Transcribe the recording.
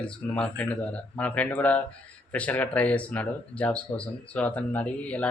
తెలుసుకుందాం మన ఫ్రెండ్ ద్వారా. మన ఫ్రెండ్ కూడా ఫ్రెషర్గా ట్రై చేస్తున్నాడు జాబ్స్ కోసం. సో అతన్ని అడిగి ఎలా.